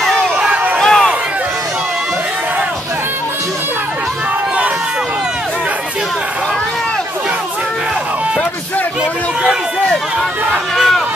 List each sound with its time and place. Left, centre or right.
0.4 s crowd: right
0.7 s crowd: centre